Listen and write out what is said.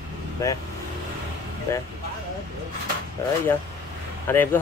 Nè. Nè. Đấy chưa? Anh em cứ.